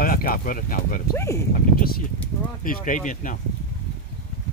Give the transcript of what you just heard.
Okay, I've got it now. I've got it. Where? I can just see it. He's gradient now.